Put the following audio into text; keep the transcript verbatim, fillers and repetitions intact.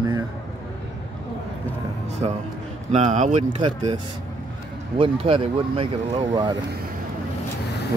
There. Yeah, so, nah, I wouldn't cut this. Wouldn't cut it. Wouldn't make it a lowrider.